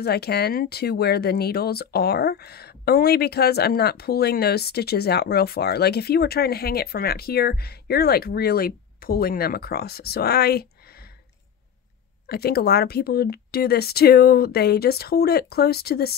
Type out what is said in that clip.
As I can to where the needles are, only because I'm not pulling those stitches out real far. Like if you were trying to hang it from out here, you're like really pulling them across. So I think a lot of people do this too. They just hold it close to the